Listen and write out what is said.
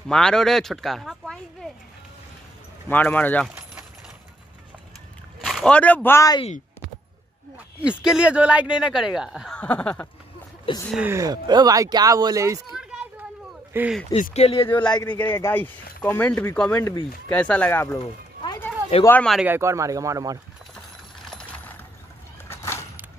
मारो रे छोटका, मारो मारो जाओ। अरे भाई इसके लिए जो लाइक नहीं ना करेगा। अरे भाई क्या बोले, इसके लिए जो लाइक नहीं करेगा। गाइस कमेंट भी कैसा लगा आप लोगों को। एक और मारेगा, एक और मारेगा, मारो मारो।